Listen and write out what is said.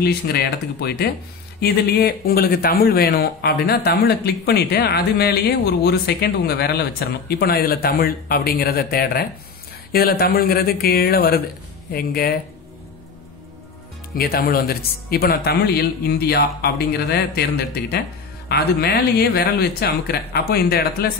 இங்கிலீஷ்ங்கிற இடத்துக்கு போயிட்டு இதுலயே உங்களுக்கு தமிழ் வேணும் அப்படின்னா தமிழை கிளிக் பண்ணிட்டு அது மேலேயே ஒரு செகண்ட் உங்க விரலை வச்சிடணும். இப்போ நான் இதுல தமிழ் அப்படிங்கிறத தேடுறேன். இதுல தமிழ்ங்கிறது கீழே வருது. எங்க இங்கே தமிழ் வந்துருச்சு. இப்போ நான் தமிழில் இந்தியா அப்படிங்கிறத தேர்ந்தெடுத்துக்கிட்டேன். அது மேலேயே விரல் வச்சு அமுக்குறேன். அப்போ இந்த இடத்துல